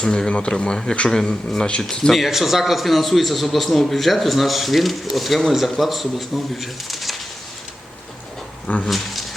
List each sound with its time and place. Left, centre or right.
0.0 s speech: centre
2.1 s a man's voice: centre
8.7 s speech: left